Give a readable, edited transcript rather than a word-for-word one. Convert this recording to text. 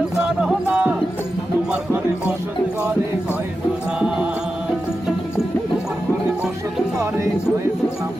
জানো না, তোমার ঘরে বসত করে কয়জনা? তোমার ঘরে বসত করে কয়জনা?